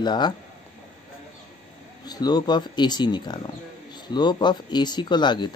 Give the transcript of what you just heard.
Slope of AC निकालौँ। Slope of AC को लागि।